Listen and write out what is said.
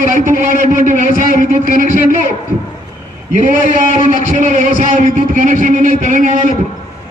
రైతులు వాడేటువంటి వ్యవసాయ విద్యుత్ కనెక్షన్లు 26 లక్షల వ్యవసాయ విద్యుత్ కనెక్షన్లు ఉన్నాయి తెలంగాణలో.